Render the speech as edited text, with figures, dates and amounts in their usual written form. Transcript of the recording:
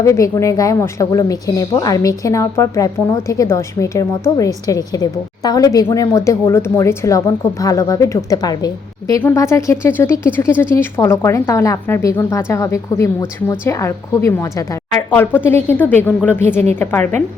বেগুনের গায়ে মশলাগুলো মেখে নেব। আর মেখে নেওয়ার পর প্রায় 15 থেকে 10 মিনিটের মতো রেস্টে রেখে দেব। তাহলে বেগুনের মধ্যে হলুদ, মরিচ, লবণ খুব ভালোভাবে ঢুকতে পারবে। বেগুন ভাজার ক্ষেত্রে যদি কিছু কিছু জিনিস ফলো করেন তাহলে আপনার বেগুন ভাজা হবে খুবই মুচমুচে আর খুবই মজাদার। আর অল্প তেলেই কিন্তু বেগুনগুলো ভেজে নিতে পারবেন।